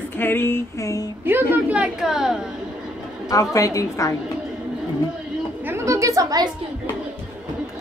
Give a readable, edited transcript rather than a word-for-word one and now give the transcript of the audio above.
Katie, hey. You look like a... I'm Frankenstein. I'm gonna go get some ice cream.